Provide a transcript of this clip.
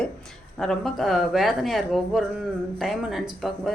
நான் ரொம்ப வேதனையாக இருக்குது. ஒவ்வொரு டைமும் நினச்சி பார்க்கும்போது.